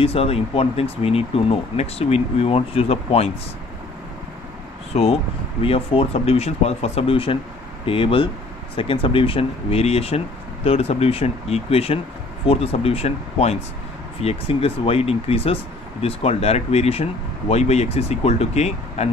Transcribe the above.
These are the important things we need to know. Next, we want to choose the points. So we have four subdivisions. For the first subdivision, table; second subdivision, variation; third subdivision, equation; fourth subdivision, points. If x increases, y increases, it is called direct variation. Y by x is equal to k, and